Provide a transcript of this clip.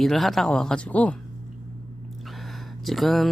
일을 하다가 와가지고 지금.